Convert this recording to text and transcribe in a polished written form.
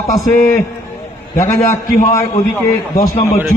বাতাসে দেখা যাক কি হয়। ওদিকে 10 নম্বর।